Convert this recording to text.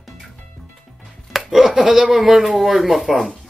That one went all over my thumb.